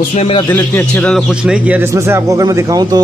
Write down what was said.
उसने मेरा दिल इतनी अच्छी तरह से खुश नहीं किया, जिसमें से आपको अगर मैं दिखाऊं तो।